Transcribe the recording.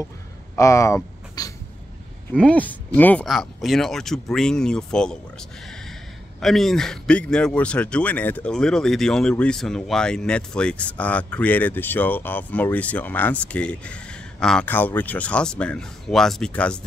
move up, you know, or to bring new followers. I mean, big networks are doing it. Literally, the only reason why Netflix created the show of Mauricio Umansky, Kyle Richards' husband, was because